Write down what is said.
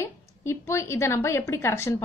இப்போ இதை நம்ம எப்படி கரெக்ஷன்